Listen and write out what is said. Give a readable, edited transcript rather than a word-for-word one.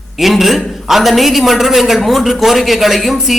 இன்று அந்த நீதிமன்றம் எங்கள் 3 கோரிக்கைகளையும் சி.